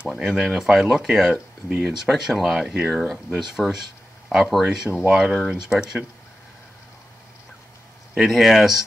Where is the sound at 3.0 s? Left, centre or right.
Centre.